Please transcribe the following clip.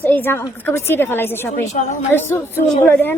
এই জামা কাপড় ছিঁড়ে ফেলাইছে সব, এই চুলগুলো দেখেন।